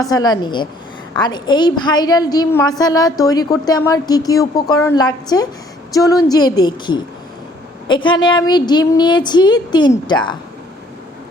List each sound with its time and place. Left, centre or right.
0.0 s a woman's voice: centre